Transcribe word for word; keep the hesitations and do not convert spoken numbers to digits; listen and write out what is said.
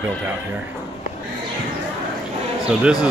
Built out here. So this is